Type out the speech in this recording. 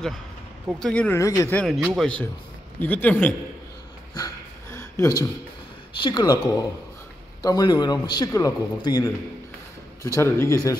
자, 복덩이를 여기에 대는 이유가 있어요. 이것 때문에 이거 좀 시끌라고 땀 흘리고 이러면 시끌라고 복덩이를 주차를 여기에 댈.